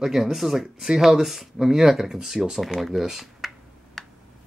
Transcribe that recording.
Again, this is like, see how this, I mean, you're not going to conceal something like this.